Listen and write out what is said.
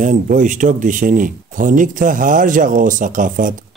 بو اشٹوک دی شینی۔ پھونیک تھے ہر ژاغو ثقافت۔